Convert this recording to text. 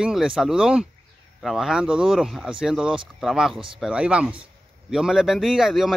Les saludó, trabajando duro, haciendo dos trabajos, pero ahí vamos. Dios me les bendiga y Dios me